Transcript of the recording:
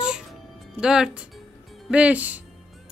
4, 5.